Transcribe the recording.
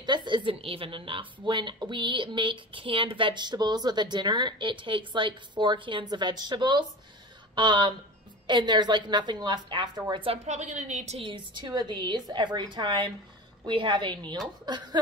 This isn't even enough. When we make canned vegetables with a dinner, it takes like 4 cans of vegetables. And there's like nothing left afterwards. So I'm probably gonna need to use 2 of these every time we have a meal.